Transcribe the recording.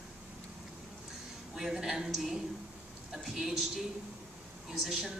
We have an MD, a PhD, musicians.